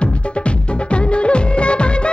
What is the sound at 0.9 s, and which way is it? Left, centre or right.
Music, left.